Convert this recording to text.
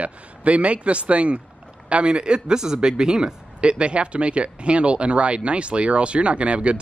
They make this thing, I mean, this is a big behemoth. They have to make it handle and ride nicely, or else you're not going to have a good